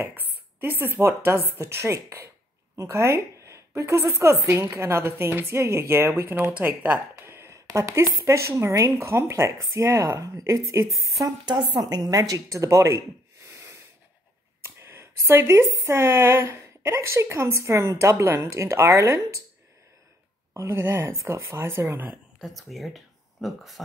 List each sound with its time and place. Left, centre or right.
0.0 s speech: right
6.5 s speech: centre
7.2 s speech: right
11.4 s a woman's voice: right
14.8 s speech: right
20.5 s speech: right
22.4 s speech: centre